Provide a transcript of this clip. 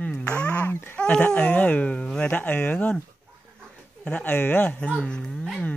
Ada ơ, ada ơ con. Ada ơ.